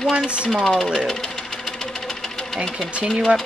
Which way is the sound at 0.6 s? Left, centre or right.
Centre.